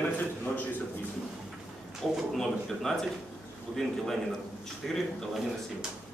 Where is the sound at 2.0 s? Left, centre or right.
Centre.